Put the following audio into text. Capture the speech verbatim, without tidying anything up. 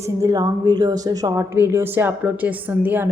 Long videos, short videos upload చేస్తుంది.